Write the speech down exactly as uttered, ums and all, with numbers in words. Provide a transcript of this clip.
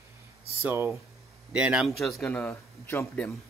So then I'm just gonna jump them.